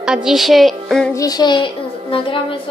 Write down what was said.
A dzisiaj nagramy.